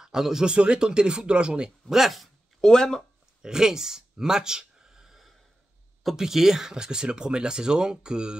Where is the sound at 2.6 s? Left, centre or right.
Centre.